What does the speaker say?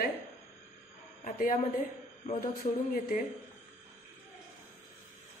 आता यामध्ये मोदक सोडून घेते.